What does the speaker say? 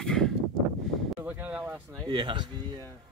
Looking at that last night. Yeah.